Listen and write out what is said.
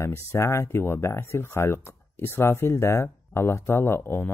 Saati və ba'sil xalq. İsrafil də Allah Taala ona.